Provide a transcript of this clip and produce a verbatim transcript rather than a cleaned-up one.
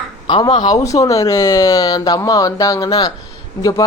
ஆமாம், house owner அந்த அம்மா வந்தாங்கன்னா இங்கே.